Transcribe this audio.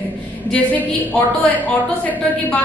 जैसे कि auto sector की बात।